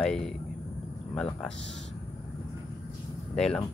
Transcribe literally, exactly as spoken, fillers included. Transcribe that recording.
Ay malakas. Dahil ang